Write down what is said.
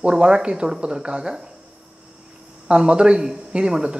ஒரு வழக்கை தொடுப்பதற்காக நான் மதுரை நீதிமன்றத்திற்கு.